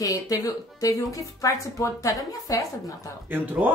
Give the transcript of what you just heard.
Teve um que participou até da minha festa de Natal. Entrou?